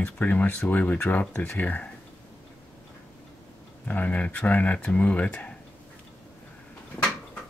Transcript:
It's pretty much the way we dropped it here. Now I'm going to try not to move it.